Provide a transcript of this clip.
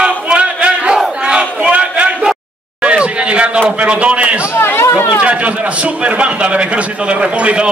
Siguen llegando los pelotones, los muchachos de la super banda del Ejército de República.